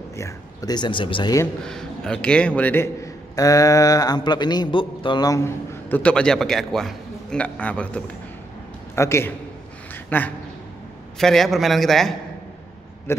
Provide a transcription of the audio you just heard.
Ya, berarti saya pisahin. Oke, boleh Dek. Amplop ini Bu, tolong tutup aja pakai aqua. Enggak, apa tutup. Oke. Nah, fair ya permainan kita ya.